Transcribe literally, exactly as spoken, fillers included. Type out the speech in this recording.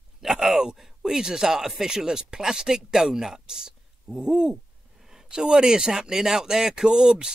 No, we's as artificial as plastic donuts. Ooh. So what is happening out there, Corbs?